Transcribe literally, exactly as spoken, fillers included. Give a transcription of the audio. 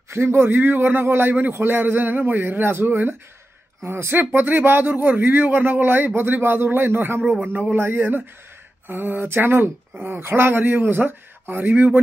फिल्मको रिभ्यू गर्नको लागि पनि खोल्याएर चाहिँ होइन म हेरिरहेको छु होइन। सिर्फ बद्री बहादुरको रिभ्यू गर्नको लागि, बद्री बहादुरलाई नराम्रो भन्नको लागि होइन च्यानल खडा गरिएको छ। रिभ्यू पनि।